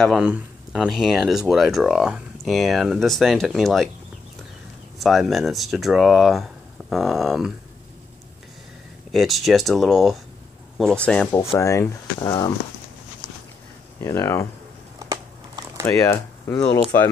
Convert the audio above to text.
On hand is what I draw, and this thing took me like 5 minutes to draw. It's just a little sample thing, you know. But yeah, this is a little 5